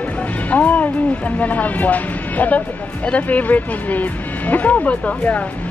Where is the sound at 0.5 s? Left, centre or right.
Left.